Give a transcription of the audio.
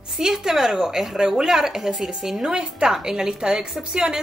Si este verbo es regular, es decir, si no está en la lista de excepciones,